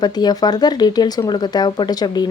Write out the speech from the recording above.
பற்றிய further details உங்களுக்கு தேவைப்பட்டுச்சு அப்படின்னா.